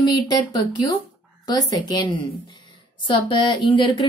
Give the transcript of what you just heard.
Meter per cube per second. So அப்ப இங்க இருக்கிற